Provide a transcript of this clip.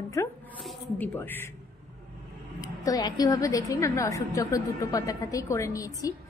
দিবস। তো একইভাবে দেখলেন আমরা অশোক চক্র দুটো পতাকাতেই করে নিয়েছি।